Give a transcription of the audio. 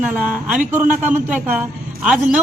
आम्ही करू नका म्हणतोय का? आज 9.